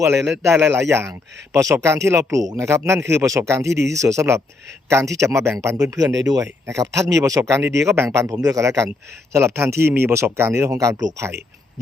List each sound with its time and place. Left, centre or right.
0.0 s speech: centre